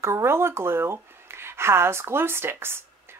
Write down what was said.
Gorilla Glue has glue sticks.